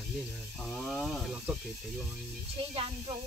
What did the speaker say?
Nên là. Nó có cái lo. Chế gian rô.